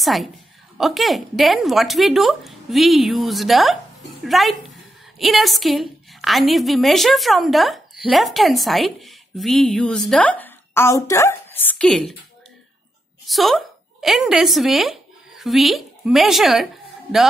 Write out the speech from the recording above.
Side. Okay, then what we do? We use the right inner scale, and if we measure from the left hand side, we use the outer scale. So in this way we measure the